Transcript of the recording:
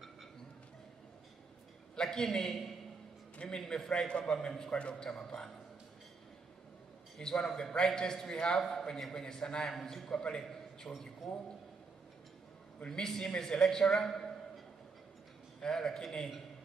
Lakini mimi nimefurahi kwamba mmemchukua Dr. Mapano. He's one of the brightest we have kwenye sanaa ya muziki wa pale chuo kikuu. We'll miss him as a lecturer. Lakini.